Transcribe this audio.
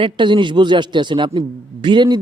একটা জিনিস বুঝে আসতে আছেন, আপনি বিরিয়ানি।